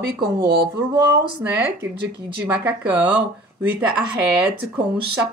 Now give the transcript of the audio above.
Com overalls, né? De macacão, with a hat, com um chapéu.